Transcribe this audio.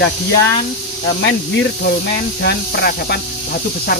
Bagian menhir, dolmen, dan peradaban batu besar.